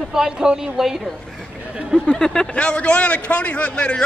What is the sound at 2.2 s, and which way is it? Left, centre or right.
Speech, centre.